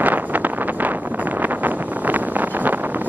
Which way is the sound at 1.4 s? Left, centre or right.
Right.